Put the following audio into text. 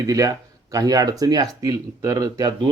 दिल्या. काही अडचणी असतील तर त्या दूर.